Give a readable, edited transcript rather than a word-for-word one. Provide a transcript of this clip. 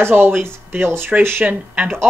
As always, the illustration and